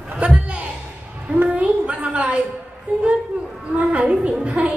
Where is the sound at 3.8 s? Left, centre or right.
Right.